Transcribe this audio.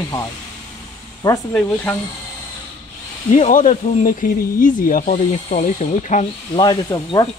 Height. Firstly, we can, in order to make it easier for the installation, we can light the